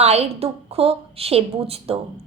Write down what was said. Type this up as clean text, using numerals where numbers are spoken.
মায়ের দুঃখ সে বুঝত।